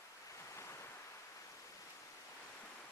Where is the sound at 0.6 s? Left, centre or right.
Left.